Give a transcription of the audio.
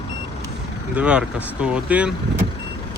Дверка 101.